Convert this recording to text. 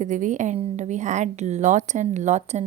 ಇದ್ದೀವಿ and we had lots and lots and.